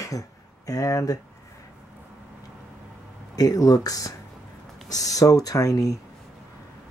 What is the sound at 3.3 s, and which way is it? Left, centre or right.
Speech, left.